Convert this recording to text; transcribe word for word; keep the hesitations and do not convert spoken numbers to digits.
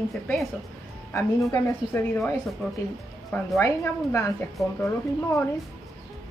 quince pesos. A mí nunca me ha sucedido eso, porque cuando hay en abundancia compro los limones.